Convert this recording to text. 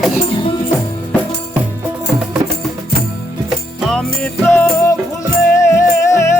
আমি তো ভুলে।